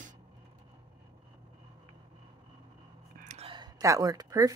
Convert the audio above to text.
That worked perfect.